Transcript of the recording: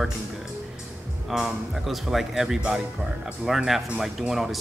Working good. That goes for like every body part. I've learned that from like doing all this.